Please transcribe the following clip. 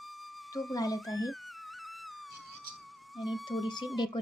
तूप घालत आहे आणि थोडीशी.